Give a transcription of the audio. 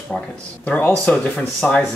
Sprockets. There are also different sizes.